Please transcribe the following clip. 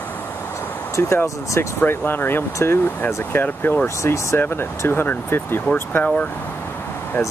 2006 Freightliner M2 has a Caterpillar C7 at 250 horsepower, has